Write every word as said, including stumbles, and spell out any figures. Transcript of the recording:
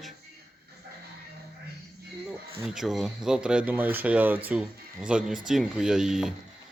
Ну, нічого. Завтра, я думаю, що я цю задню стінку я її.